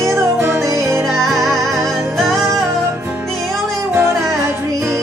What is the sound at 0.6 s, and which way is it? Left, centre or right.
Music, right.